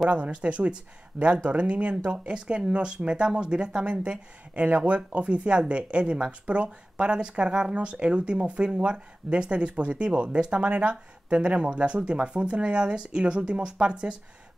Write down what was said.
En este switch de alto rendimiento es que nos metamos directamente en la web oficial de Edimax Pro para descargarnos el último firmware de este dispositivo. De esta manera tendremos las últimas funcionalidades y los últimos parches.